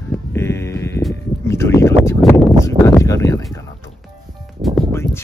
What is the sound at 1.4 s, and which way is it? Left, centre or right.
Speech, centre.